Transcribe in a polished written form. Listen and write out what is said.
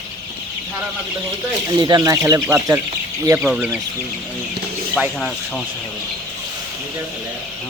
ঝাড়া না দিলে হবে তাই? লিটার না খেলে বাচ্চার ইয়ে প্রবলেম আসবে, ওই পায়খানার সমস্যা হবে। লিটার খেলে।